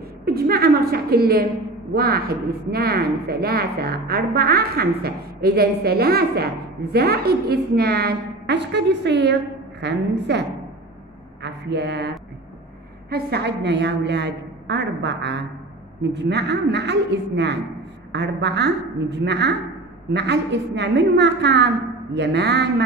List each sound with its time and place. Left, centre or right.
0.2 s a woman's voice: right
11.4 s a woman's voice: right
13.1 s a woman's voice: right